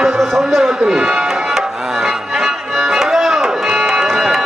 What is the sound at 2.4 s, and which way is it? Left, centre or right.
Music, centre.